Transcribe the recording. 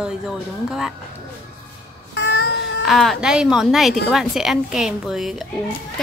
Rồi đúng không các bạn? Đây món này thì các bạn sẽ ăn kèm với uống.